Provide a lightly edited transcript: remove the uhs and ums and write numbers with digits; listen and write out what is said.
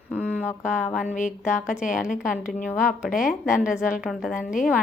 ఒక 1 వీక్ దాకా చేయాలి కంటిన్యూగా, అప్పుడే దాని రిజల్ట్ ఉంటుందండి.